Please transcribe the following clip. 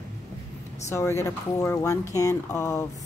So we're gonna pour 1 can of